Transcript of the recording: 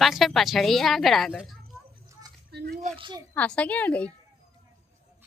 પાછળ પાછળ, એ આગળ આગળ. આશા ક્યાં ગઈ?